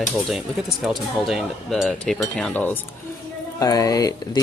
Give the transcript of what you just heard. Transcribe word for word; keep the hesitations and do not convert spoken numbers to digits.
Holding, look at the skeleton holding the taper candles. All right.